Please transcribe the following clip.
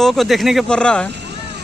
लोगों को देखने के पड़ रहा है।